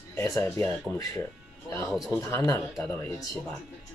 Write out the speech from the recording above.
SIBI 公司，然后从他那里得到了一些启发。